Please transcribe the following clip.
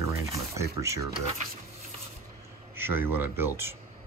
Arrange my papers here a bit. Show you what I built.